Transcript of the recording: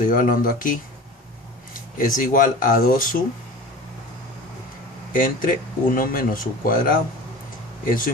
Estoy evaluando aquí. Es igual a 2u entre 1 menos u cuadrado. Eso.